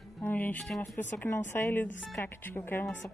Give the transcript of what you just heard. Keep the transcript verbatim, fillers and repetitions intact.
Bom, gente, tem umas pessoas que não saem ali dos cactos que eu quero mostrar.